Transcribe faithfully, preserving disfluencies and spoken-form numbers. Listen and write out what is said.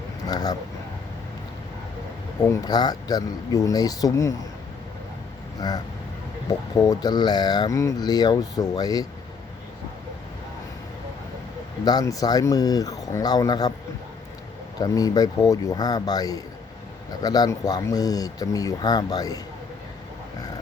นะครับ องค์พระจะอยู่ในซุ้ม นะ ปกโพจะแหลมเรียวสวย ด้านซ้ายมือของเรานะครับ จะมีใบโพอยู่ห้าใบ แล้วก็ด้านขวามือจะมีอยู่ห้าใบ